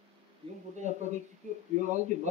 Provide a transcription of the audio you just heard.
Diyorum burada yaprak eksik yok diyor. Al diyor. Bak.